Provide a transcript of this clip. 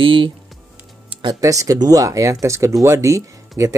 Tes kedua ya, tes kedua di GT.